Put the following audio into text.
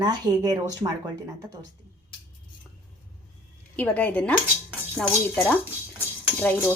ಹೇಗೆ ರೋಸ್ಟ್ ಮಾಡ್ಕೊಳ್ತೀನಿ ಅಂತ ತೋರಿಸ್ತೀನಿ. ಇವಾಗ ಇದನ್ನು ನಾವು ಈ ಥರ ಡ್ರೈ ರೋಸ್ಟ್.